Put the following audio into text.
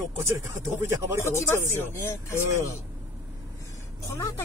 落っこちるか、ドブにはまるかどっちかですよ。ね、確かに。この辺